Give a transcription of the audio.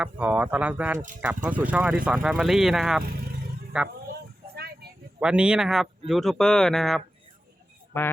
ขอต้อนรับทุกท่านกลับเข้าสู่ช่องอดิศรแฟมิลี่นะครับ กับ วันนี้นะครับยูทูบเบอร์นะครับ มา